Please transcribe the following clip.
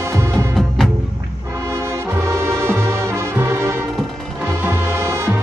(no speech)